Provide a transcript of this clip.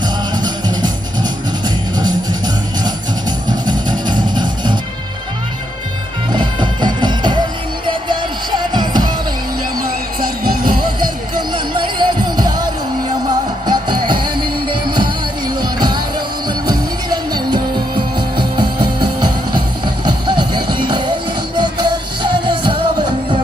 ഗബ്രിയേലിന്റെ ദർശന സാഫല്യമായി സർവ്വലോകർക്കും നന്മയേകും കാരുണ്യമായി ബത്ലഹേമിന്റെ മാറിൽ ഒരാരോമൽ ഉണ്ണി പിറന്നല്ലോ. ഗബ്രിയേലിന്റെ ദർശന സാഫല്യം.